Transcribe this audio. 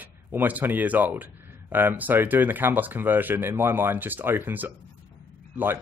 Almost 20 years old. So doing the CANbus conversion, in my mind, just opens like